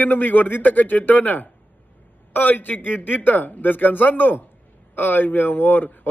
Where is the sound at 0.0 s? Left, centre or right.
Left.